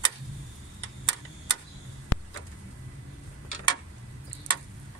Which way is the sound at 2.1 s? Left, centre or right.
Left.